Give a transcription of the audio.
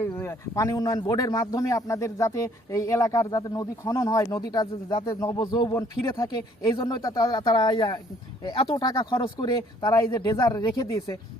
পানি উন্নয়ন বোর্ডের মাধ্যমে আপনাদের যাতে এই এলাকার যাতে নদী খনন হয়, নদীটা যাতে নবযৌবন ফিরে থাকে, এই জন্যই তারা এত টাকা খরচ করে তারা এই যে ড্রেজার রেখে দিয়েছে।